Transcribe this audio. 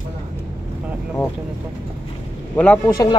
Oh. Wala po siyang.